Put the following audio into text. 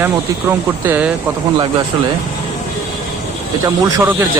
অতিক্রম করতে কতক্ষণ লাগবে আসলে? এটা মূল সড়কের।